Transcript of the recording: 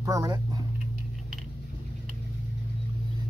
Permanent.